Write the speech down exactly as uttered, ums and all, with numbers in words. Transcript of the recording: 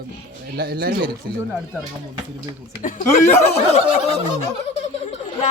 എല്ലാ എല്ലാവരും വരത്തില്ല. അടുത്തിറങ്ങാൻ പോകുന്ന സിനിമയെ കുറിച്ച്.